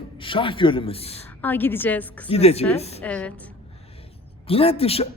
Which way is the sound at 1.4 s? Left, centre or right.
Centre.